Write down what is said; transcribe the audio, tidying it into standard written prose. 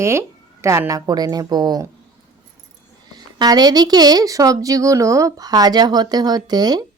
রান্না করে নেব। আর এদিকে সবজিগুলো ভাজা হতে হতে।